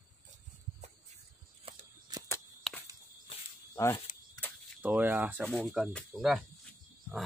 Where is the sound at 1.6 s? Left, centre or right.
Centre.